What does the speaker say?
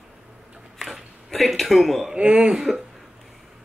Pick two more.